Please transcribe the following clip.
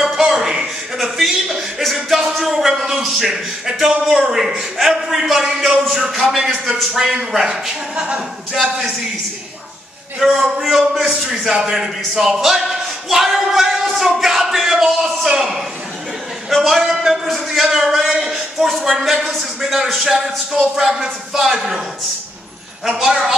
Party, and the theme is Industrial Revolution. And don't worry, everybody knows you're coming as the train wreck. Death is easy. There are real mysteries out there to be solved, like, why are whales so goddamn awesome? And why are members of the NRA forced to wear necklaces made out of shattered skull fragments of 5-year-olds? And why are